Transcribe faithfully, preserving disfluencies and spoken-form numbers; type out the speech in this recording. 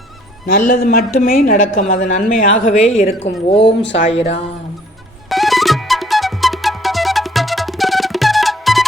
நல்லது மட்டுமே நடக்கும், அது நன்மையாகவே இருக்கும். ஓம் சாயிராம்.